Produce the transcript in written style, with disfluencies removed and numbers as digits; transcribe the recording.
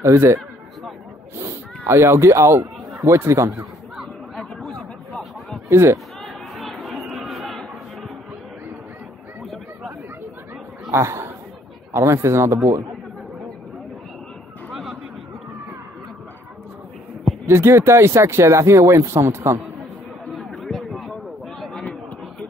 Oh, is it? Oh, yeah, I'll wait till he comes. Is it? I don't know if there's another ball. Just give it 30 seconds, yeah. I think they're waiting for someone to come.